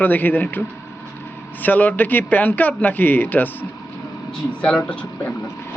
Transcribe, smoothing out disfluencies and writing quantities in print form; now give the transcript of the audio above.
দেখিয়ে দেন একটু। সালোয়ারটা কি প্যান্ট কাট নাকি এটা? জি, স্যালোয়ারটা ছোট প্যান্ট কাট।